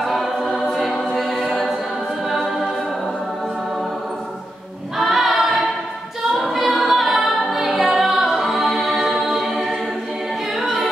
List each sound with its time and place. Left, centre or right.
0.0 s choir: centre
1.5 s music: centre
4.9 s choir: centre
6.4 s a capella: centre